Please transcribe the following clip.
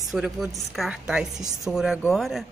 Soro, eu vou descartar esse soro agora.